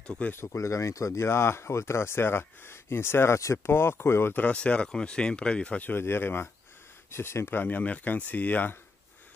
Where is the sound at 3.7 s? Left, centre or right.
Left.